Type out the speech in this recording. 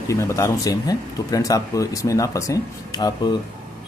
मैं बता रहा हूँ सेम है। तो फ्रेंड्स आप इसमें ना फंसें, आप।